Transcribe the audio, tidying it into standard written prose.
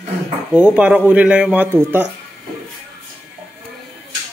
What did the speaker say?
Oo, para kunin lang yung mga tuta.